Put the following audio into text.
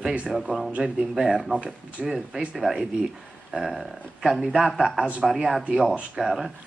Festival con Un gel d'inverno, che del festival è di candidata a svariati Oscar.